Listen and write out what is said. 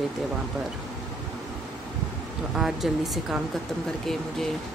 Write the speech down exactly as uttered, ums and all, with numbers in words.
थे वहाँ पर। तो आज जल्दी से काम ख़त्म करके मुझे।